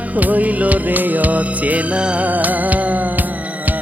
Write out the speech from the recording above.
হইল রে অচেনা।